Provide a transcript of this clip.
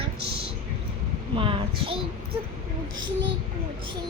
মাছ। এই তো কুচলি কুচলি।